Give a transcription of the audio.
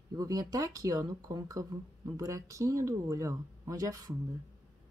E vou vir até aqui, ó, no côncavo, no buraquinho do olho, ó, onde afunda.